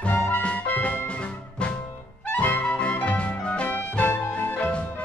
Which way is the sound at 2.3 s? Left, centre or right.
Left.